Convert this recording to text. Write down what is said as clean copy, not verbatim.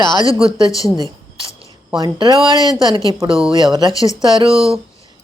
రాజు గుర్తొచ్చింది, ఒంటరివాడైన తనకి ఇప్పుడు ఎవరు రక్షిస్తారు?